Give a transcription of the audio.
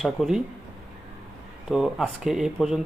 আশা করি। তো আজকে এই পর্যন্ত।